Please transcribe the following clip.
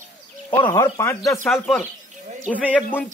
और हर 5-10 साल पर उसमें एक बूंद।